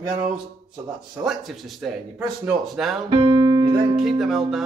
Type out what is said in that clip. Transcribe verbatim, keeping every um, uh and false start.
Pianos, so that's selective sustain. You press notes down, you then keep them held down.